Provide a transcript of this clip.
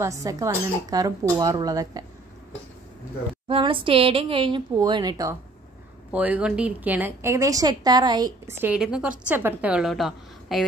ബസ്സൊക്കെ വന്ന് നിൽക്കാറും പോവാറുള്ളതൊക്കെ. അപ്പോൾ നമ്മൾ സ്റ്റേഡിയം കഴിഞ്ഞ് പോവുകയാണ് കേട്ടോ, പോയിക്കൊണ്ടിരിക്കുകയാണ്. ഏകദേശം എത്താറായി. സ്റ്റേഡിയത്തിന് കുറച്ചപ്പുറത്തേ ഉള്ളൂ കേട്ടോ.